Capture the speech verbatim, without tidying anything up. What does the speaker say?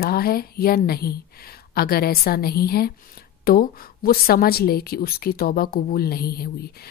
है या नहीं। अगर ऐसा नहीं है तो वो समझ ले कि उसकी तौबा कबूल नहीं है हुई।